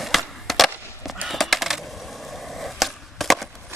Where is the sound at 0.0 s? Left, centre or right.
Centre.